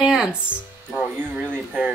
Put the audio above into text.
Pants. Bro, you really paired.